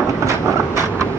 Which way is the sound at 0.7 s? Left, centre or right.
Right.